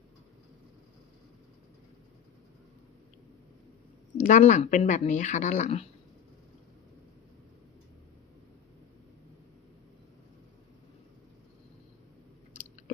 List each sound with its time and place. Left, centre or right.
4.2 s speech: left